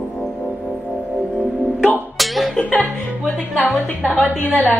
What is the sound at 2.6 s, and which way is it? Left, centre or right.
Music, left.